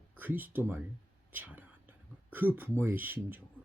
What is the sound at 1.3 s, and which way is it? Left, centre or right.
Whispering, centre.